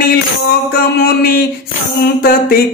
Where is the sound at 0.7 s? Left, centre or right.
Left.